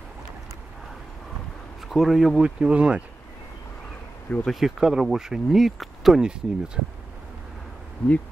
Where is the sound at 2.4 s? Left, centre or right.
Centre.